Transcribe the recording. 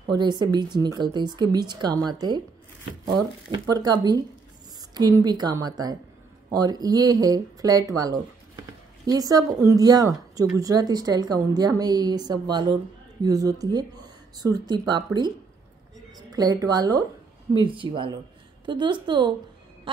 और ऐसे बीज निकलते हैं, इसके बीज काम आते हैं और ऊपर का भी स्किन भी काम आता है। और ये है फ्लैट वालोर। ये सब उंधिया, जो गुजराती स्टाइल का उंधिया में ये सब वालोर यूज़ होती है। सुरती पापड़ी, फ्लैट वालोर, मिर्ची वालोर। तो दोस्तों।